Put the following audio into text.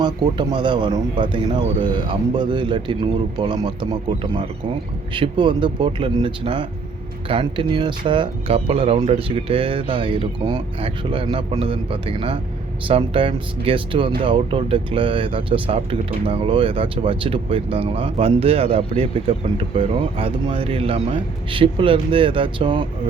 கூட்டமாக தான் வரும். பார்த்தீங்கன்னா ஒரு 50 இல்லாட்டி 100 போல் மொத்தமாக கூட்டமாக இருக்கும். ஷிப்பு வந்து போர்ட்டில் நின்றுச்சுன்னா கண்டினியூஸாக கப்பலை ரவுண்ட் அடிச்சுக்கிட்டே தான் இருக்கும். ஆக்சுவலாக என்ன பண்ணுதுன்னு பார்த்தீங்கன்னா, சம்டைம்ஸ் கெஸ்ட்டு வந்து அவுட்டோர் டெக்கில் ஏதாச்சும் சாப்பிட்டுக்கிட்டு இருந்தாங்களோ, ஏதாச்சும் வச்சுட்டு போயிருந்தாங்களோ வந்து அதை அப்படியே பிக்கப் பண்ணிட்டு போயிடும். அது மாதிரி இல்லாமல் ஷிப்பிலேருந்து ஏதாச்சும்.